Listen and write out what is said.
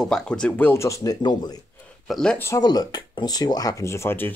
Backwards, it will just knit normally. But let's have a look and see what happens if I do.